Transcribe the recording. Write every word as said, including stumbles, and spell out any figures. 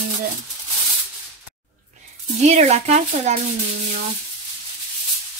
Giro la carta d'alluminio.